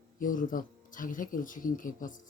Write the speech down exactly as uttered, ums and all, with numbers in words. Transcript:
여우를 막 자기 새끼를 죽인 게 막.